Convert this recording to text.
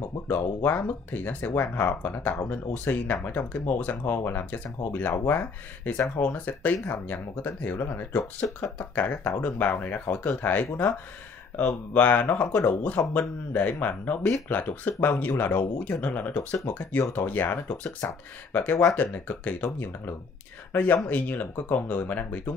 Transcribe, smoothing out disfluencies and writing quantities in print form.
Một mức độ quá mức thì nó sẽ quang hợp và nó tạo nên oxy nằm ở trong cái mô san hô và làm cho san hô bị lão hóa. Thì san hô nó sẽ tiến hành nhận một cái tín hiệu đó là nó trục xuất hết tất cả các tảo đơn bào này ra khỏi cơ thể của nó. Và nó không có đủ thông minh để mà nó biết là trục xuất bao nhiêu là đủ, cho nên là nó trục xuất một cách vô tội vạ, nó trục xuất sạch. Và cái quá trình này cực kỳ tốn nhiều năng lượng. Nó giống y như là một cái con người mà đang bị trúng.